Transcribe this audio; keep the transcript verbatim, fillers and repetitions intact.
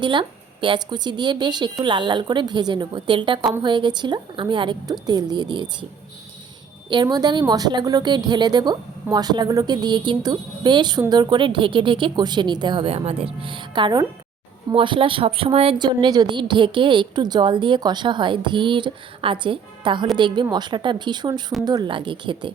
দিলাম। পেঁয়াজ কুচি দিয়ে বেশ একটু লাল লাল করে ভেজে নেবো। তেলটা কম হয়ে গেছিলো, আমি আরেকটু তেল দিয়ে দিয়েছি। এর মধ্যে আমি মশলাগুলোকে ঢেলে দেব। মশলাগুলোকে দিয়ে কিন্তু বেশ সুন্দর করে ঢেকে ঢেকে কষে নিতে হবে আমাদের, কারণ মশলা সব সময়ের জন্যে যদি ঢেকে একটু জল দিয়ে কষা হয় ধীর আঁচে, তাহলে দেখবে মশলাটা ভীষণ সুন্দর লাগে খেতে।